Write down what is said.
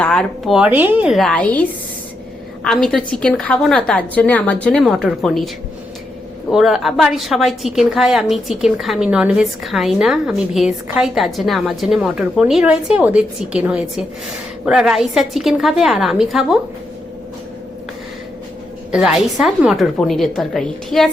তারপরে রাইস, আমি তো চিকেন খাবো না, তার জন্যে আমার জন্যে মটর পনির। ওরা বাড়ির সবাই চিকেন খায়, আমি চিকেন খাই, আমি ননভেজ খাই না, আমি ভেজ খাই, তার জন্য আমার জন্য মটর পনির হয়েছে, ওদের চিকেন হয়েছে। ওরা রাইস আর চিকেন খাবে, আর আমি খাবো রাইস আর মটর পনিরের তরকারি, ঠিক আছে।